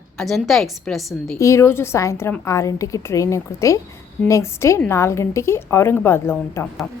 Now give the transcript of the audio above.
Ajanta express ఉంది. ఈరోజు సాయంత్రం 6ంటికి ట్రైన్ ఎక్కితే నెక్స్ట్ డే 4ంటికి ఔరంగాబాద్లో ఉంటాం.